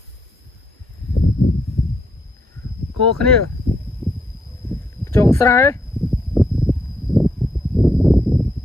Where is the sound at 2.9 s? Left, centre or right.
Left.